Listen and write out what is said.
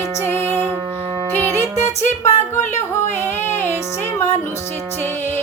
চেয়ে, ফিরিতেছি পাগল হয়ে সে মানুষ চেয়ে।